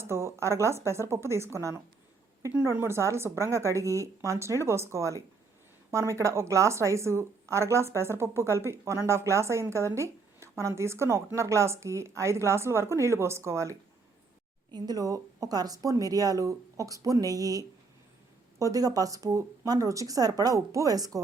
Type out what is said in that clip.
అర గ్లాస్ పెసరపప్పు తీసుకున్నాను. వీటిని 2-3 సార్లు శుభ్రంగా కడిగి మంచినీళ్ళు పోసుకోవాలి. మనం ఇక్కడ ఒక గ్లాస్ రైసు, అర గ్లాస్ పెసరపప్పు కలిపి 1.5 గ్లాస్ అయింది కదండి. మనం తీసుకున్న 1.5 గ్లాస్కి 5 గ్లాసుల వరకు నీళ్లు పోసుకోవాలి. ఇందులో ఒక అర స్పూన్ మిరియాలు, ఒక స్పూన్ నెయ్యి, కొద్దిగా పసుపు, మన రుచికి సరిపడా ఉప్పు వేసుకోవాలి.